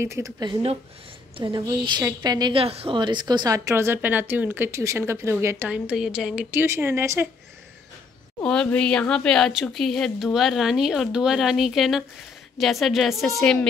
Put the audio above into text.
थी तो पहनो, तो है ना वही शर्ट पहनेगा और इसको साथ ट्राउज़र पहनाती हूँ। उनके ट्यूशन का फिर हो गया टाइम, तो ये जाएंगे ट्यूशन ऐसे। और भी यहाँ पे आ चुकी है दुआ रानी, और दुआ रानी के ना जैसा ड्रेस है सेम।